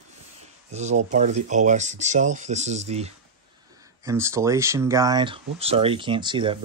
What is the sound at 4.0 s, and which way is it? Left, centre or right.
Speech, centre.